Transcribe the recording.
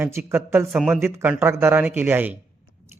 यांची कत्तल संबंधित कंत्राटदाराने केली आहे.